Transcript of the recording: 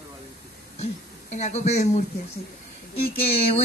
En la COPE de Murcia, sí. Y que, bueno,